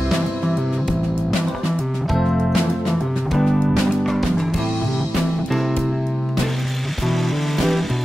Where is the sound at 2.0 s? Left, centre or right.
Centre.